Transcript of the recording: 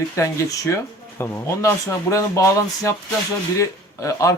Delikten geçiyor. Tamam. Ondan sonra buranın bağlantısını yaptıktan sonra biri.